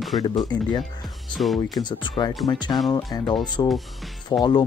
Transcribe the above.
Incredible India. So you can subscribe to my channel and also follow.